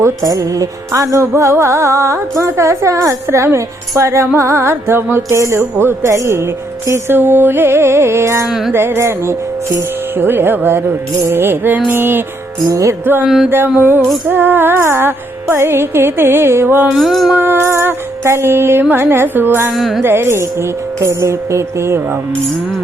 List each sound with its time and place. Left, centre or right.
0.0 s music: right
1.4 s speech: right
4.4 s music: right
5.4 s speech: right
6.0 s music: right
8.4 s music: centre
8.7 s music: right
12.6 s speech: right
13.2 s music: centre
13.7 s music: right
17.0 s music: centre
17.3 s music: right
19.7 s music: centre
20.0 s music: right